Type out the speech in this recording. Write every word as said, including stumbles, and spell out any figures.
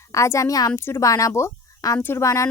আজ আমি আমচুর বানাবো। আমচুর বানানো।